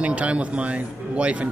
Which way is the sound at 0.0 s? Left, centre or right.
Right.